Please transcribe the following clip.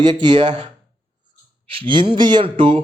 இயக்கிய இந்தியன் 2.